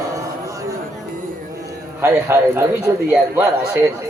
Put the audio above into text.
হায় হায়, নবী যদি একবার আসেন।